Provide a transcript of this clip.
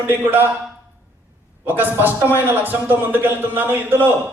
నుండి కూడా ఒక స్పష్టమైన లక్ష్యంతో ముందుకెళ్తున్నాను. ఇందులో